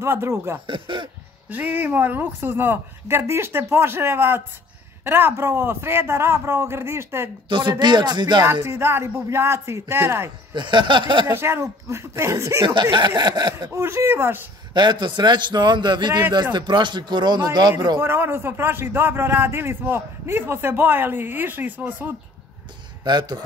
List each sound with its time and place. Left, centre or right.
0.0 s speech: right
1.5 s speech: right
7.8 s a man's voice: right
8.6 s speech: right
12.9 s speech: right
13.7 s speech: right
14.7 s a man's voice: right
17.9 s speech: right
23.0 s a man's voice: right